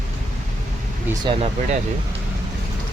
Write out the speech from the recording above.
ડીસાના પડ્યા છે.